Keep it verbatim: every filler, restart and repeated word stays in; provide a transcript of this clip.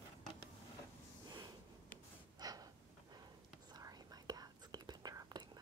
Sorry, my cats keep interrupting.